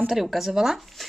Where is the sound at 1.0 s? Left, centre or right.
Centre.